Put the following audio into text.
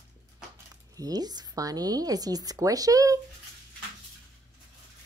He's funny. Is he squishy?